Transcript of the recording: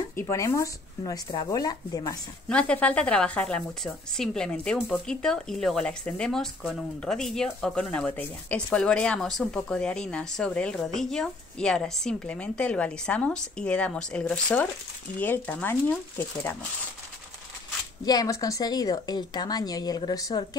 Y ponemos nuestra bola de masa. No hace falta trabajarla mucho, simplemente un poquito y luego la extendemos con un rodillo o con una botella. Espolvoreamos un poco de harina sobre el rodillo y ahora simplemente lo alisamos y le damos el grosor y el tamaño que queramos. Ya hemos conseguido el tamaño y el grosor que